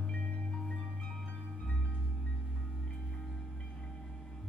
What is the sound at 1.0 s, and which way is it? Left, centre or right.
Music, centre.